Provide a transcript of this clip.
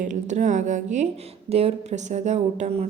ಹೇಳಿದ್ರು. ಹಾಗಾಗಿ ದೇವ್ರ ಪ್ರಸಾದ ಊಟ.